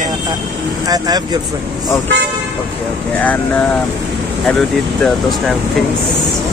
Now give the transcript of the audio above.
I have girlfriend. Okay. And have you did those type of things?